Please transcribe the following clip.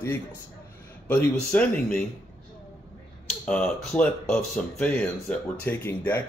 the Eagles. But he was sending me a clip of some fans that were taking Dak